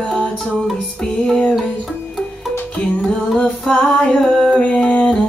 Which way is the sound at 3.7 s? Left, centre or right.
Centre.